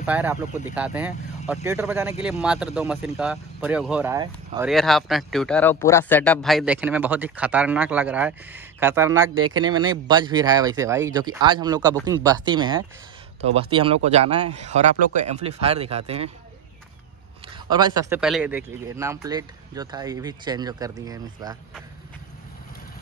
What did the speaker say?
आप लोग को दिखाते हैं। और ट्विटर बजाने के लिए मात्र 2 मशीन का प्रयोग हो रहा है। और ये रहा अपना ट्विटर और पूरा सेटअप भाई देखने में बहुत ही खतरनाक लग रहा है। खतरनाक देखने में नहीं, बज भी रहा है वैसे भाई। जो कि आज हम लोग का बुकिंग बस्ती में है, तो बस्ती हम लोग को जाना है और आप लोग को एम्पलीफायर दिखाते हैं। और भाई सबसे पहले ये देख लीजिए, नाम प्लेट जो था ये भी चेंज कर दिए हैं हम इस बार।